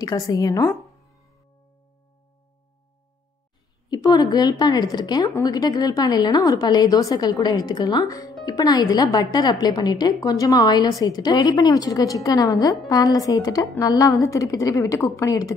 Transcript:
டிக்கா செய்யணும். இப்போ ஒரு கிரில் பேன் எடுத்திருக்கேன். உங்ககிட்ட கிரில் பேன் இல்லைன்னா ஒரு பழைய தோசைக்கல் கூட எடுத்துக்கலாம். இப்போ நான் இதில் பட்டர் அப்ளை பண்ணிவிட்டு கொஞ்சமாக ஆயிலும் சேர்த்துட்டு ரெடி பண்ணி வச்சுருக்க சிக்கனை வந்து பேனில் சேர்த்துட்டு நல்லா வந்து திருப்பி திருப்பி விட்டு குக் பண்ணி எடுத்துக்கலாம்.